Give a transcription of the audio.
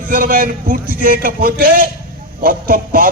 Reservoir పూర్తి చేయకపోతే మొత్తం.